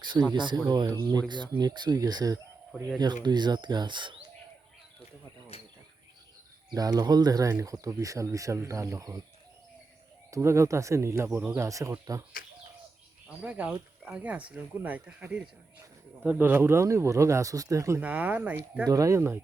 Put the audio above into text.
হয়ে গেছে, ও mix mix হয়ে গেছে এক দুই জাত গাছ। ডাল হল দেখায়নি কত বিশাল বিশাল ডাল হল। তোমরা গাঁৱত আছে নীলা বড় গাছ একটা? আমরা গাঁৱত আগে আছিল, নাই, এটা খাটির। তার ডরাউরাও নি বড় গাছ উছ দেখলে? না না, এটা ডরাইও নাই।